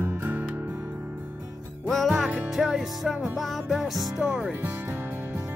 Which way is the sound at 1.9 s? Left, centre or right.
Centre.